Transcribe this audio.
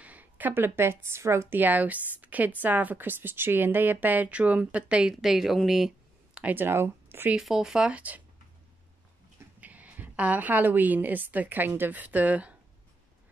A couple of bits throughout the house. The kids have a Christmas tree in their bedroom, but they only, I don't know, 3-4 foot. Halloween is the kind of the